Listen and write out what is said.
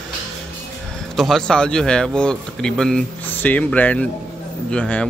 तो हर साल जो है वो तकरीबन सेम ब्रांड जो हैं।